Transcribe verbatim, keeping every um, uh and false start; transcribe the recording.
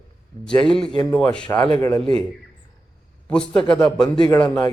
Jail ಎನ್ನುವ ಶಾಲೆಗಳಲ್ಲಿ ಪುಸ್ತಕದ ಬಂದಿಗಳನ್ನಾಗಿ.